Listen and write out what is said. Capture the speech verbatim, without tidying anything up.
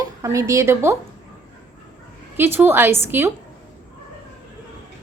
আমি দিয়ে দেব কিছু আইস কিউব।